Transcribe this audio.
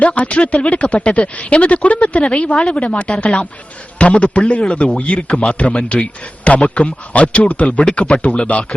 அச்சுறுத்தல் விடுக்கப்பட்டது. எமது குடும்பத்தினரை வாழவிட மாட்டார்களாம். தமது பிள்ளைகளது உயிருக்கு மாத்திரமன்றி தமக்கும் அச்சுறுத்தல் விடுக்கப்பட்டுள்ளதாக.